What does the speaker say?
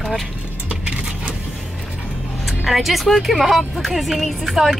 God. And I just woke him up because he needs to start